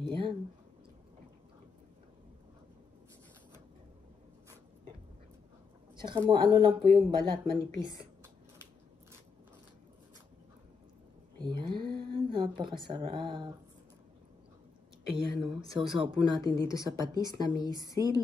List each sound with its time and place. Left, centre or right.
0.0 s a sound: centre
5.9 s speech: centre
11.3 s a sound: centre
12.3 s a woman's voice: centre
15.4 s speech: centre
16.5 s speech: centre
16.9 s speech: centre